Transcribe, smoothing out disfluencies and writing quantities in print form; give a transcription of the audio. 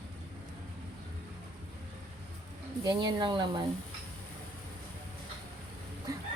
Ganyan lang naman.